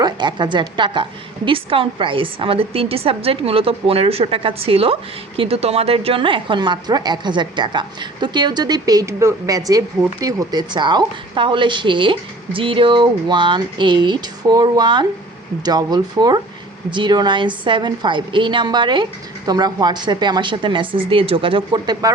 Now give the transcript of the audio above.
1000 টাকা discount price. আমাদের তিনটি সাবজেক্ট মূলত 1500 টাকা ছিল, কিন্তু তোমাদের জন্য এখন মাত্র 1000 টাকা। তো কেউ যদি পেইড ব্যাচে ভর্তি হতে চাও, তাহলে সে 01841440975 এই নাম্বারে তোমরা হোয়াটসঅ্যাপে আমার সাথে মেসেজ দিয়ে যোগাযোগ করতে পারো।